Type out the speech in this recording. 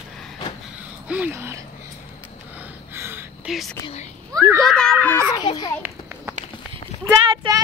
Oh my god. There's Killer. You go that way, I go this way. Dad, Dad.